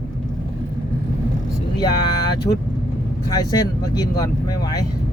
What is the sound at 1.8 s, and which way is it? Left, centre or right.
Speech, centre.